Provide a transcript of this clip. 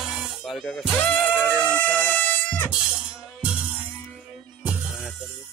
बालुकाको नाच हेर्दै हुनुहुन्छ।